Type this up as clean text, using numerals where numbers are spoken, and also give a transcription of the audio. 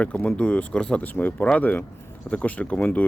Рекомендую скористатись моєю порадою, а також рекомендую.